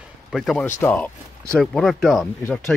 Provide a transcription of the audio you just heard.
But it don't want to start. So what I've done is I've taken